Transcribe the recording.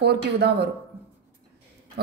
4q தான் வரும்.